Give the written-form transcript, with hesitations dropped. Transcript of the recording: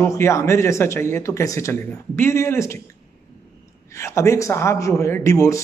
या आमिर जैसा चाहिए तो कैसे चलेगा? Be realistic. अब एक साहब जो है डिवोर्स।